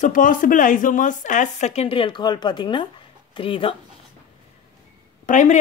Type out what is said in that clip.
So possible isomers as secondary alcohol பார்த்தீங்கன்னா 3 தான். Primary.